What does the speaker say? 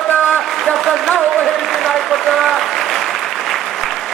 त्याचं नाव बहिर्जी नाईक होतं.